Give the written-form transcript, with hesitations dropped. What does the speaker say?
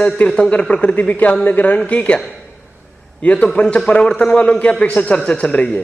तीर्थंकर प्रकृति भी क्या हमने ग्रहण की क्या? ये तो पंच परिवर्तन वालों की अपेक्षा चर्चा चल रही है।